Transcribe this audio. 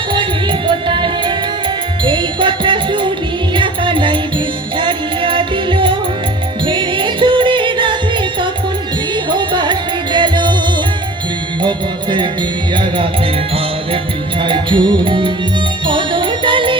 করিব তারে। এই কথা শুনিয়া কানাই বিষ ঝাড়িয়া দিল, ঝেড়ে ঝুড়ে রাধে তখন গৃহবাসে গেল। গৃহবাসে গিয়া রাধে আর বিছাই চুল। কদম ডালে।